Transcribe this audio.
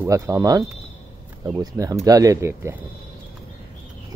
हुआ सामान तब उसमें हम डाले देते हैं।